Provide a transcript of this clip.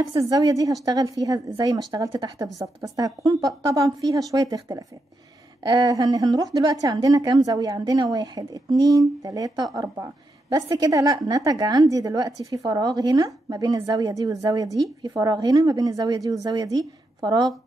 نفس الزاوية دي هشتغل فيها زي ما اشتغلت تحت بالظبط، بس هتكون طبعا فيها شوية اختلافات. هنروح دلوقتي عندنا كام زاوية؟ عندنا 1 2 3 4 بس كده. لا، نتج عندي دلوقتي في فراغ هنا ما بين الزاوية دي والزاوية دي، في فراغ هنا ما بين الزاوية دي والزاوية دي، فراغ.